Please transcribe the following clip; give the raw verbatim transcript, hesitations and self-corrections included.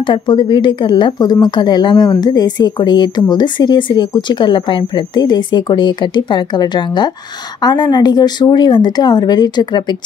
தற்போது வீடுகளில் பொதுமக்கள் எல்லாமே வந்து தேசிய கொடியை ஏற்றும் போது சிறிய சிறிய குச்சிகளில் பயன்படுத்தி தேசிய கொடியை கட்டி பறக்க விடுறாங்க. ஆனால் நடிகர் சூரி வந்துட்டு அவர் வெளியிட்டிருக்கிற பிக்சர்.